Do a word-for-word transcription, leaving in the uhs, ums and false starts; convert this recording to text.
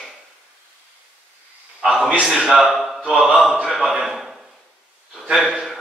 Ako misliš da to Allahu treba, nemoj. To tebi treba.